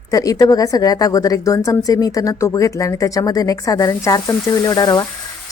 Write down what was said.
तर इथं बघा, सगळ्यात अगोदर एक 2 चमचे मी इथं ना तूप घेतलं आणि त्याच्यामध्ये एक साधारण 4 चमचे होईल एवढा रवा.